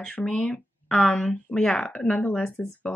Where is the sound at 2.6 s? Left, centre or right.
Left.